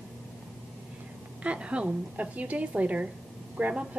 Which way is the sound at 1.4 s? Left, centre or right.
Centre.